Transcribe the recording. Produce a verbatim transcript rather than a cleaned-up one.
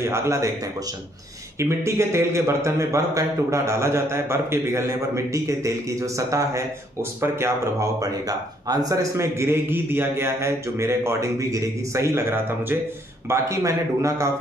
अगला देखते हैं क्वेश्चन कि मिट्टी के तेल के बर्तन में बर्फ का एक टुकड़ा डाला जाता है, बर्फ के पिघलने पर मिट्टी के तेल की जो सतह है उस पर क्या प्रभाव पड़ेगा। आंसर इसमें गिरेगी दिया गया है, जो मेरे अकॉर्डिंग भी गिरेगी सही लग रहा था मुझे। बाकी मैंने ढूंढा काफी।